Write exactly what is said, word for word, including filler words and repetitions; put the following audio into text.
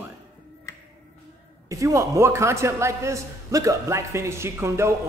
If you want more content like this, look up Black Phoenix Jeet Kune Do.